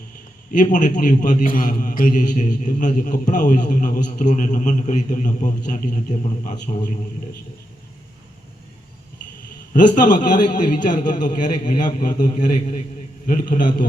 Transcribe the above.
એ પણ એટલી ઉપાધિમાં મુકાઈ જાય છે. તેમના જે કપડાં હોય છે, તેમના વસ્ત્રોને નમન કરી, તેમના પગ ચાટીને તે પણ પાછો વળી નીકળે છે. રસ્તામાં ક્યારેક તે વિચાર કરતો, ક્યારેક વિલાપ કરતો, ક્યારેક લડખડાતો.